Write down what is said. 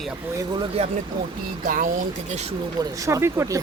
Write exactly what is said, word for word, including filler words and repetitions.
আপু, এগুলো দিয়ে আপনি কোটি, গাউন থেকে শুরু করে সবই করতে।